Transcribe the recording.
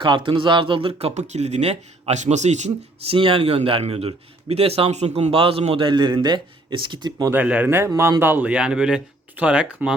Kartınız arızalıdır. Kapı kilidini açması için sinyal göndermiyordur. Bir de Samsung'un bazı modellerinde, eski tip modellerine mandallı, yani böyle tutarak.